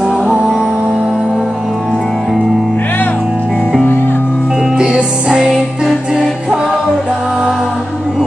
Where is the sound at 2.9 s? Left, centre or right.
Left.